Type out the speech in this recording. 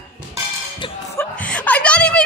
I'm not even.